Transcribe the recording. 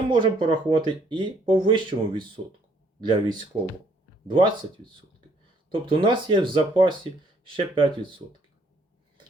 Можемо порахувати і по вищому відсотку для військового 20%. Тобто у нас є в запасі ще 5%.